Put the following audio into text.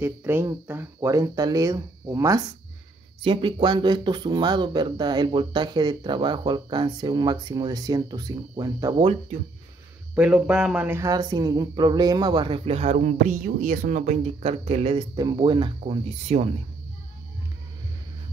30, 40 LED o más, siempre y cuando estos sumados, ¿verdad?, el voltaje de trabajo alcance un máximo de 150 voltios. Pues los va a manejar sin ningún problema, va a reflejar un brillo y eso nos va a indicar que el LED está en buenas condiciones.